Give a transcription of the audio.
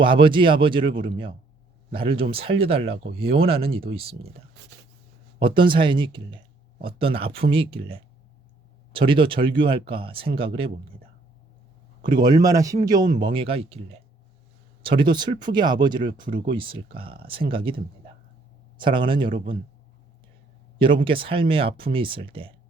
아버지 아버지를 부르며 나를 좀 살려달라고 애원하는 이도 있습니다. 어떤 사연이 있길래, 어떤 아픔이 있길래 저리도 절규할까 생각을 해봅니다. 그리고 얼마나 힘겨운 멍에가 있길래 저리도 슬프게 아버지를 부르고 있을까 생각이 듭니다. 사랑하는 여러분, 여러분께 삶의 아픔이 있을 때,